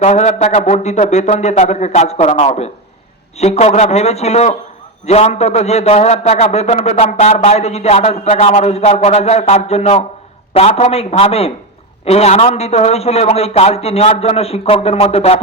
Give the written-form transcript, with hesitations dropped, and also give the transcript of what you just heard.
10,000 টাকা বর্ধিত বেতন দিয়ে তাদেরকে কাজ করানো হবে। শিক্ষকরা ভেবেছিল যে অন্তত যে 10,000 টাকা বেতন পেতাম তার বাইরে যদি 8,000 টাকা আমার রোজগার করা যায়, তার জন্য প্রাথমিকভাবে এই আনন্দিত হয়েছিল এবং এই কাজটি নেওয়ার জন্য শিক্ষকদের মধ্যে ব্যাপক।